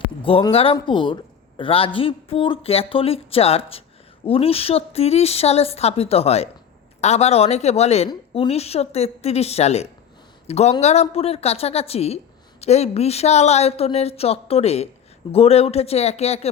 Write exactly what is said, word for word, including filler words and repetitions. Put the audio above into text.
Gangarampur Rajibpur Catholic church উনিশশো তিরিশ সালে স্থাপিত হয়। আবার অনেকে বলেন উনিশশো তেত্রিশ সালে। গঙ্গারামপুরের কাছাকাছি এই বিশাল আয়তনের চত্বরে গড়ে উঠেছে একে একে।